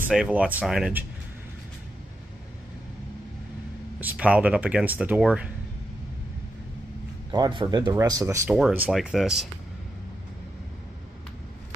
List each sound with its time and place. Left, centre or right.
0.0 s speech: centre
4.0 s speech: centre
7.2 s speech: centre